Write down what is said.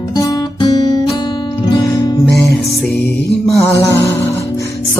แม่ศรีมาลา